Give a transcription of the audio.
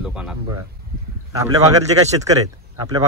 दुकानात. बरं, आपल्या भागातले जे काही शेतकरी आहेत आपल्या.